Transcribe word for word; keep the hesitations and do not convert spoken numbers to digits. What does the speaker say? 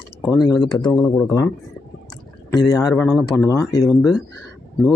குழந்தைங்களுக்கு பெற்றவங்களும் கொடுக்கலாம். இது யார் வேணாலும் பண்ணலாம். இது வந்து நூறு.